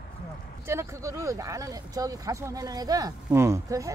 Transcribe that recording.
있잖아 그거를 아는 저기 가수원 하는 애가 그.